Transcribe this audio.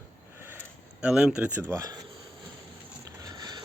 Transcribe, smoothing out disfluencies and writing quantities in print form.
LM32.